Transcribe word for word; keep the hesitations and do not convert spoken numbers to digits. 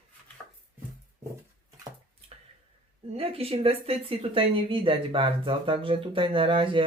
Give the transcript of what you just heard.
Jakichś inwestycji tutaj nie widać bardzo, także tutaj na razie.